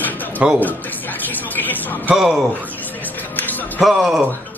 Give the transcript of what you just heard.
Oh. Oh. Oh.